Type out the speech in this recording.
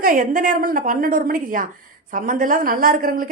எந்த நேரமும் நான் 12 1 மணிக்கு ஏன் சம்மந்தம் இல்லாத நல்லா இருக்கிறவங்களுக்கு.